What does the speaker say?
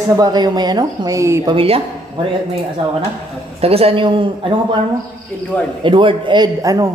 Na ba kayo may ano? May pamilya? May asawa ka na? Taga saan yung, ano nga pa ano mo? Edward. Edward, Ed, ano?